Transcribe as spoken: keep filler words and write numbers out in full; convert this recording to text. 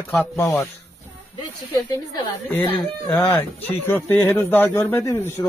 Katma var. Ve çiğ köftemiz de var. Lütfen. Eli, ha, çiğ köfteyi henüz daha görmediğimiz için.